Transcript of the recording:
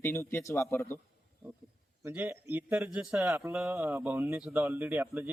Continue तेच वापरतो. Okay, म्हणजे इतर जसं आपलं भाऊंनी सुद्धा ऑलरेडी आपलं जे.